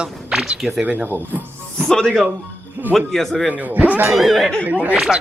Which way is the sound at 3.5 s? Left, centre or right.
Centre.